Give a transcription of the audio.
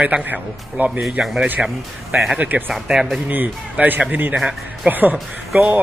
ไม่ตั้งแถวรอบนี้ยังไม่ได้แชมป์แต่ถ้าเกิดเก็บ 3 แต้มได้ที่นี่ได้แชมป์ที่นี่นะฮะ ก็